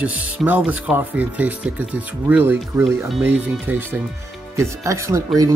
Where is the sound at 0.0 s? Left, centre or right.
Centre.